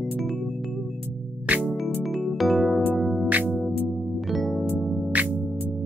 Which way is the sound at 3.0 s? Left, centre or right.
Centre.